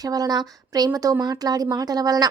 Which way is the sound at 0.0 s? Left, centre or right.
Right.